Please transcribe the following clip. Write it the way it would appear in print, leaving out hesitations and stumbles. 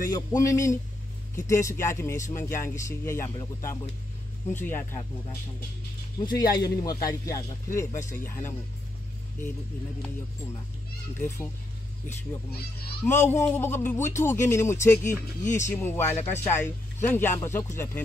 Ya kumi mini, kitesu kiaki mesu mangiangisi, yayambula kutambula. Mu nzo ya kaka mu basa ngo. Mu nzo ya yamini mwakali kianga, kire basa yahana mu. Lelu bima bina ya kuma, mpefu, mesu ya kumona. Mahungu butuke mini mutseki, yishi mu bwala Kasayi, za ngiamba za kuza pembe.